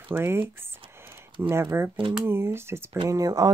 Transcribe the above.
Flakes. Never been used. It's brand new.